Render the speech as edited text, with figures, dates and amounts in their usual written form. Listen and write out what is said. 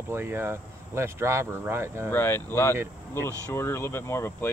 Probably less driver, right? Right, a little shorter, a little bit more of a play.